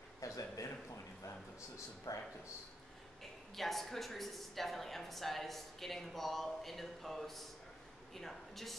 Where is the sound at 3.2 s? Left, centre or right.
Centre.